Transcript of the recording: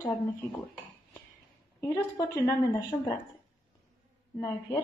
Czarne figurki. I rozpoczynamy naszą pracę. Najpierw